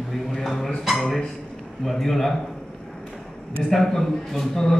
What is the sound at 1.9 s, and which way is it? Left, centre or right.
Speech, centre.